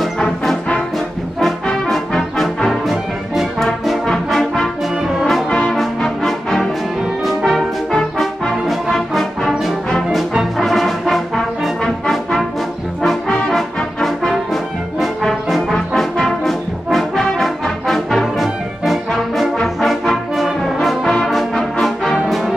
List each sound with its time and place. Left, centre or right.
1.9 s brass instrument: centre
3.5 s music: centre
4.1 s brass instrument: centre
5.7 s brass instrument: centre
8.6 s music: centre
10.6 s brass instrument: centre
13.5 s brass instrument: centre